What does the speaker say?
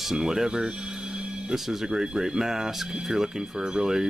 And whatever. This is a great, great mask. If you're looking for a really